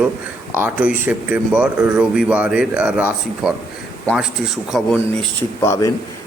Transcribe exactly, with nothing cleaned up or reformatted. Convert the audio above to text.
আটই সেপ্টেম্বর রবিবারের রাশিফল। পাঁচটি সুখবর নিশ্চিত পাবেন।